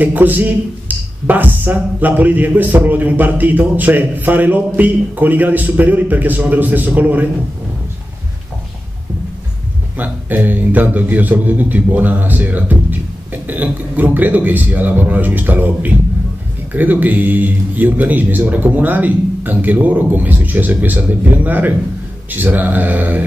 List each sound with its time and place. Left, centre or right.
0.0 s speech: right
9.9 s speech: right